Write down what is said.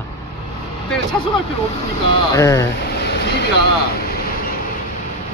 그때는 차수갈 필요 없으니까. 예. 지입이라.